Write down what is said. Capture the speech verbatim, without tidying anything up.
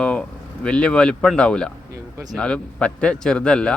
വലിയ വലിപ്പം ഉണ്ടാവില്ല, എന്നാലും പറ്റ ചെറുതല്ല.